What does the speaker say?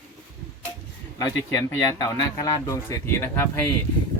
เราจะเขียนพญาเต่านาคราชดวงเศรษฐีนะครับ ให้